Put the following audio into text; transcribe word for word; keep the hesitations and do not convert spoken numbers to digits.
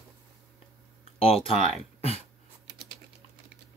All time.